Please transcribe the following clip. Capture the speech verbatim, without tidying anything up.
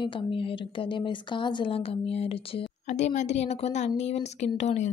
கம்மியாயிருக்கு. அதே மாதிரி ஸ்கார்ஸ் எல்லாம் கம்மியாயிருச்சு. அதே மாதிரி எனக்கு வந்து uneven skin tone.